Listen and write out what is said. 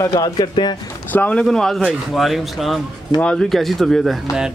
मुलाकात करते हैं। अस्सलाम वालेकुम नवाज़ भाई। वालेकुम सलाम। नवाज़ भाई, कैसी तबीयत है? मैं।